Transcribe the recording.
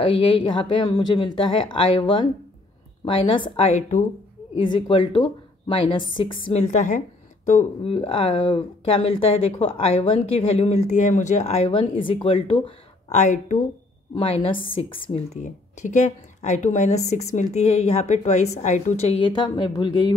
ये यहाँ पे मुझे मिलता है I1 minus I2 is equal to -6 मिलता है। तो क्या मिलता है देखो, I1 की वैल्यू मिलती है मुझे I1 is equal to I2 minus 6 मिलती है, ठीक है। I2 minus 6 मिलती है। यहाँ पे twice I2 चाहिए था, मैं भूल गई।